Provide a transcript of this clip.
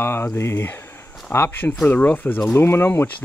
The option for the roof is aluminum, which